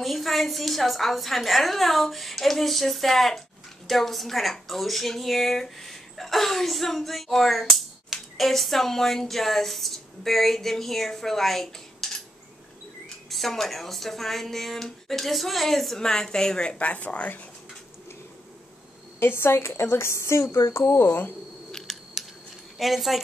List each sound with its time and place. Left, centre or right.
0.0 s a woman's voice: centre
13.3 s a woman's voice: centre
16.7 s speech: left
19.1 s a woman's voice: left
20.9 s speech: left
22.8 s a woman's voice: centre